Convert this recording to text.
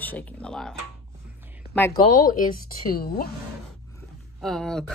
Shaking a lot. My goal is to